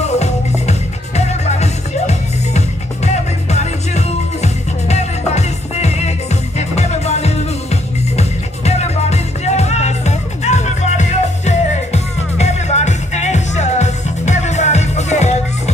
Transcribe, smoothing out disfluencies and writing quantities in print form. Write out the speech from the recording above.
Everybody shoots, everybody chews, everybody sticks, and everybody lose. Everybody's jealous, everybody objects, everybody's anxious, everybody forgets.